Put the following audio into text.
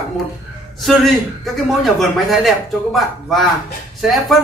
Một series các cái mẫu nhà vườn máy thái đẹp cho các bạn và sẽ phát.